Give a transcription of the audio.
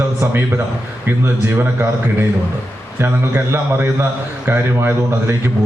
സമീപനം ഇന്ന് ജീവനക്കാർക്കിടയിലുണ്ട്. ഞാൻ നിങ്ങൾക്കെല്ലാം അറിയുന്ന കാര്യമായതുകൊണ്ട് അതിലേക്ക്.